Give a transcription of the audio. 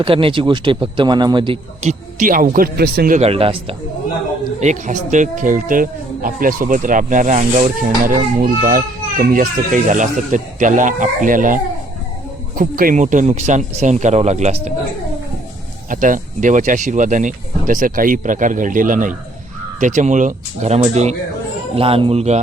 करण्याची गोष्ट आहे फक्त मनामध्ये किती अवघड प्रसंग घडला असता. एक हसतं खेळतं आपल्यासोबत राबणारं, अंगावर खेळणारं मूल बाळ कमी जास्त काही झालं असतं तर त्याला आपल्याला खूप काही मोठं नुकसान सहन करावं लागलं असतं. आता देवाच्या आशीर्वादाने तसं काही प्रकार घडलेला नाही. त्याच्यामुळं घरामध्ये लहान मुलगा.